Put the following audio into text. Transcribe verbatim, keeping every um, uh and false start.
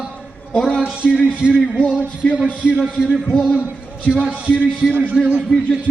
Ораш сірий, сірий волик, скиба сіра, сірим полем, сівач сірий, сірий жниво, збіжжя.